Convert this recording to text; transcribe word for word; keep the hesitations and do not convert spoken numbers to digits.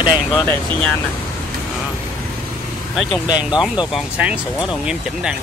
Đèn có đèn xi nhan nè. Đó. Nói chung đèn đóm đồ còn sáng sủa, đồ nghiêm chỉnh đàng.